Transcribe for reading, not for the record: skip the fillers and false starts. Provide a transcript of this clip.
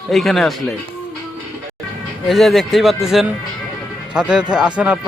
এইখানে আসলে। এই যে দেখতেই পাচ্ছেন, সাথে আছেন আপনার।